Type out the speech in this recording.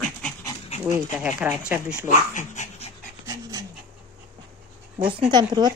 Ui, der Herr Kratscher will schlafen. Wo ist denn dein Bruder?